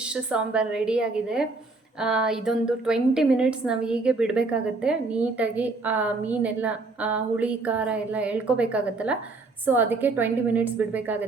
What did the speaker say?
Fish sambar ರೆಡಿಯಾಗಿದೆ. ಇದೊಂದು 20 minutes ನಾವು ಹೀಗೆ ಬಿಡಬೇಕಾಗತ್ತೆ. ನೀಟಾಗಿ ಆ ಮೀನೆಲ್ಲ ಹುಳಿ ಖಾರ ಎಲ್ಲ ಎಳ್ಕೊಬೇಕಾಗತ್ತಲ್ಲ, ಸೊ ಅದಕ್ಕೆ 20 ಮಿನಿಟ್ಸ್ ಬಿಡಬೇಕಾಗತ್ತೆ.